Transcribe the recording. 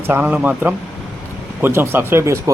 Channel మాత్రం కొంచెం subscribe చేసుకో.